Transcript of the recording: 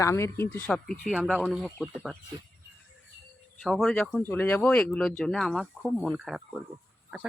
গ্রামের কিন্তু সব কিছুই আমরা অনুভব করতে পারছি। শহরে যখন চলে যাব এগুলোর জন্য আমার খুব মন খারাপ করবে। আশা।